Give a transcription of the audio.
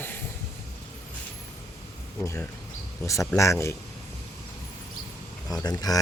นี่ฮะตัวซับล่างอีก เอาด้านท้าย